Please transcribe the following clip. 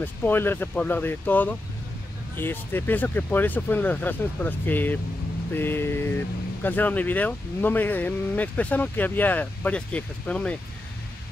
Spoilers, se puede hablar de todo. Pienso que por eso fueron las razones por las que cancelaron mi video. No me expresaron que había varias quejas, pero no me